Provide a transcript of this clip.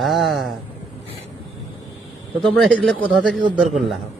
তো তোমরা এগুলো কোথা থেকে উদ্ধার করলা?